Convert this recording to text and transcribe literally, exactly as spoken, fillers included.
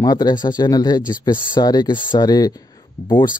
मात्र ऐसा चैनल है जिसपे सारे के सारे बोर्ड्स।